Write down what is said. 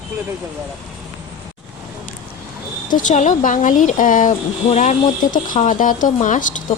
তো চলো, বাঙালির ঘোরার মধ্যে তো খাওয়া দাওয়া তো মাস্ট। তো।